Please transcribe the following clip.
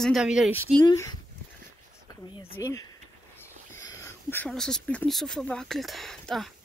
Sind da wieder die Stiegen. Das kann man hier sehen. Und schauen, dass das Bild nicht so verwackelt. Da.